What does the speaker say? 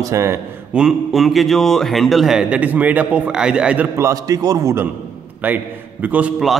हैं, उनके जो हैंडल है that is made up of either plastic और wooden, right? Because